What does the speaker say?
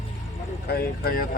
ใครจะ